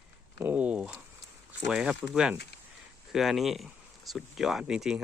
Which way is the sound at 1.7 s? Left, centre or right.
Centre.